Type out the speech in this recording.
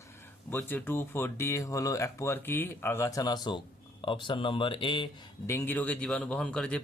বলছে 2,4-D হলো এক প্রকার কি? আগাছানাশক, option number A. Dengue রোগের জীবাণু বহন করে যে